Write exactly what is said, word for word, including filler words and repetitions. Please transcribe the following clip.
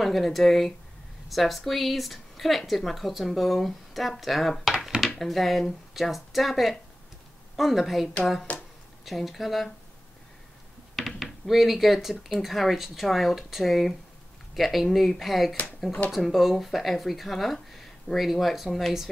I'm gonna do, so I've squeezed, collected my cotton ball, dab, dab, and then just dab it on the paper, change colour. Really good to encourage the child to get a new peg and cotton ball for every colour. Really works on those.